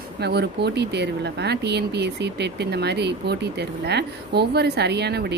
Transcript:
ஒரு போட்டித் தேர்வில் TNPSC, dead இந்த மாதிரி போட்டித் தேர்வில் ஒவ்வொரு சரியான விடை.